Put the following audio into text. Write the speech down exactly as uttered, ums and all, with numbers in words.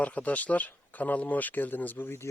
Arkadaşlar, kanalıma hoş geldiniz. Bu video